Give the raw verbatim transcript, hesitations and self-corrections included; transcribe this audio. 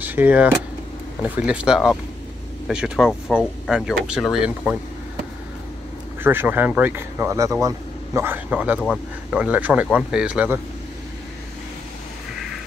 Here, and if we lift that up, there's your twelve volt and your auxiliary in point. Traditional handbrake, not a leather one, not, not a leather one, not an electronic one, it is leather.